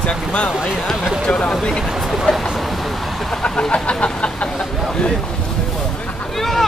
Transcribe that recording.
Se ha quemado ahí, ¿eh? Le ha echado la bandera.